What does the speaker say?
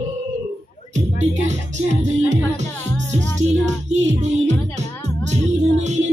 పుట్టుక చావైనా సృష్టిలో ఏదైనా జీవమైన.